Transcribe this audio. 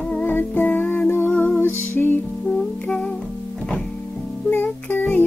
楽しんで仲。